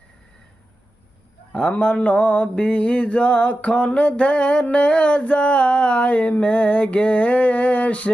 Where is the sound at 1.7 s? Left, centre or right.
Left.